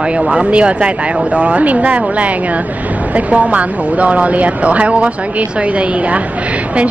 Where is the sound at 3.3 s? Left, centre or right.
Right.